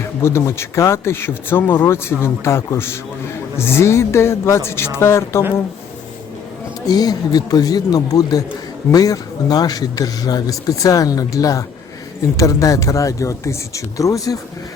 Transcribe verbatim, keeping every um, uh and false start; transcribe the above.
Будемо чекати, що в цьому році він також зійде двадцять четвертому і, відповідно, буде мир в нашій державі. Спеціально для інтернет-радіо «Тисячі друзів».